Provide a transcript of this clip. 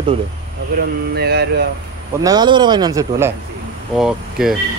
കിട്ടൂലേ? 1.25 രൂപ. 1.25 വരെ ഫൈനാൻസ് കിട്ടും അല്ലേ? ഓക്കെ.